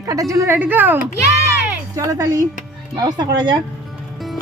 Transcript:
কাটার জন্য রেডি তো? চলো তাহলে ব্যবস্থা করা যাক।